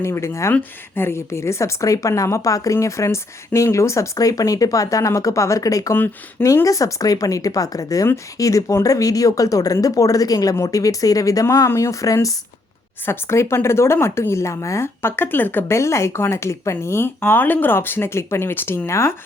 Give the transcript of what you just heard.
பண்ணி விடுங்க. நிறைய பேர் சப்ஸ்கிரைப் பண்ணாமல் பார்க்குறீங்க ஃப்ரெண்ட்ஸ். நீங்களும் சப்ஸ்கிரைப் பண்ணிவிட்டு பார்த்தா நமக்கு பவர் கிடைக்கும். நீங்கள் சப்ஸ்கிரைப் பண்ணிவிட்டு பார்க்குறது இது போன்ற வீடியோக்கள் தொடர்ந்து போடுறதுக்கு எங்களை மோட்டிவேட் செய்கிற விதமாக அமையும் ஃப்ரெண்ட்ஸ். சப்ஸ்கிரைப் பண்ணுறதோடு மட்டும் இல்லாமல் பக்கத்தில் இருக்க பெல் ஐக்கானை கிளிக் பண்ணி ஆளுங்கிற ஆப்ஷனை கிளிக் பண்ணி வச்சிட்டிங்கன்னா.